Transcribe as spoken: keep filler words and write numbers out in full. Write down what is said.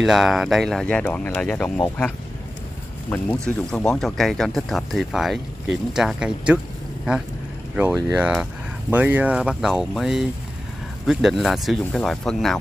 Là đây là giai đoạn này là giai đoạn một ha. Mình muốn sử dụng phân bón cho cây cho nó thích hợp thì phải kiểm tra cây trước ha, rồi mới bắt đầu mới quyết định là sử dụng cái loại phân nào.